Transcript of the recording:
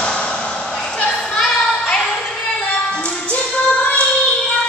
Point your toes, smile. I look in the mirror, love. मुझको।